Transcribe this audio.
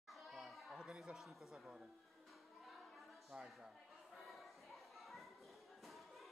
Vai, organiza as tintas agora. Vai já.